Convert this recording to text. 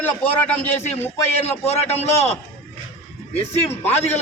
పోరాటం చేసి 30 ఏళ్ళ పోరాటంలో ఎస్సీ మాదిగలు.